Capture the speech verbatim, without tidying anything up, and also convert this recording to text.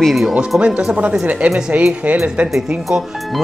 Vídeo. Os comento, este portátil es el M S I G L setenta y cinco.